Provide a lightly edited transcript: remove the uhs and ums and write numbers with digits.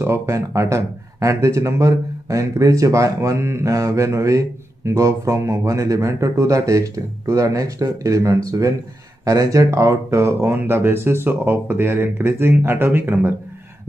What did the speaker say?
Of an atom, and this number increase by one when we go from one element to the next elements when arranged out on the basis of their increasing atomic number.